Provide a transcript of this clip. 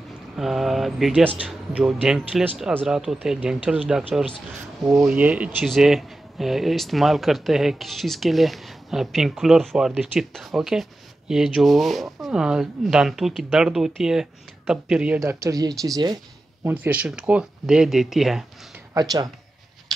BDS जो डेंटलिस्ट हज़रात होते हैं, डेंटल डॉक्टर्स, वो ये चीज़ें इस्तेमाल करते हैं। किस चीज़ के लिए? Pain killer for the teeth, okay. ये जो दांतों की दर्द होती है, तब फिर ये डॉक्टर ये चीज़ें उन पेशेंट को दे देती है। अच्छा।